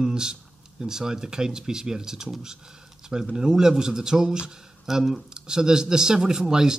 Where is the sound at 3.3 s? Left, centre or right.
Centre.